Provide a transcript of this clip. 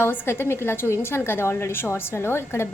బ్లౌజ్కి అయితే మీకు ఇలా చూపించాను కదా ఆల్రెడీ షార్ట్స్లలో. ఇక్కడ.